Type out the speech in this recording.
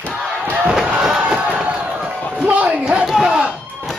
Flying headbutt.